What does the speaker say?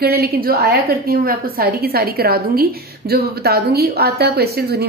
करना, लेकिन जो आया करती हूँ मैं आपको सारी की सारी करा दूंगी, जो बता दूंगी, आता क्वेश्चन उन्हीं।